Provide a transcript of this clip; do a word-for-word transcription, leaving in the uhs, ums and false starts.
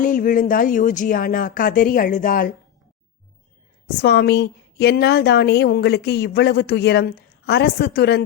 விழுந்தாள் யோஜியானா. கதறி அழுதாள். சுவாமி, என்னால் தானே உங்களுக்கு இவ்வளவு துயரம். அரசு துறந்து.